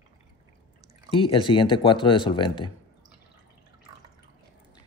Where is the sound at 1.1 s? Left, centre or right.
Centre.